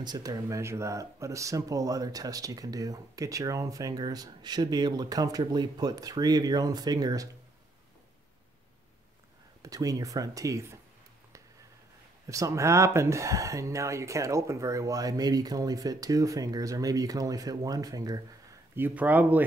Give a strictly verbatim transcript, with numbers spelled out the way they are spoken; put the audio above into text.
And sit there and measure that. But a simple other test you can do, get your own fingers, should be able to comfortably put three of your own fingers between your front teeth. If something happened and now you can't open very wide, maybe you can only fit two fingers, or maybe you can only fit one finger. You probably